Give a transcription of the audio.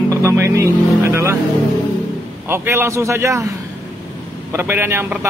Pertama ini adalah, oke, langsung saja. Perbedaan yang pertama.